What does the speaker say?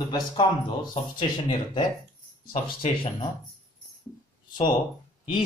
ಬೆಸ್ಕಾಮ್ದು substation ಇರುತ್ತೆ, ಸಬ್ಸ್ಟೇಷನ್ನು. So ಈ